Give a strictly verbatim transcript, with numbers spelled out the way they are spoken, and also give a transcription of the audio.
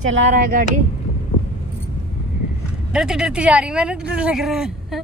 चला रहा है गाड़ी, डरती डरती जा रही, मैंने तो डर लग रहा है।